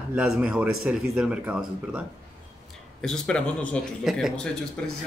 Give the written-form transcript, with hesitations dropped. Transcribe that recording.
Las mejores selfies del mercado, ¿eso es verdad? Eso esperamos nosotros. Lo que hemos hecho es precisamente